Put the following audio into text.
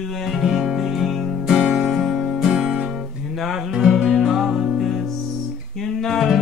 Anything. You're not alone in all of this. You're not.